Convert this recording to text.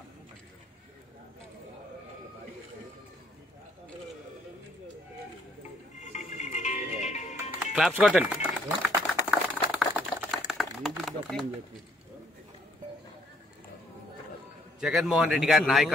Claps కొట్టండి. జగన్మోహన్ రెడ్డి గారి నాయకత్వం.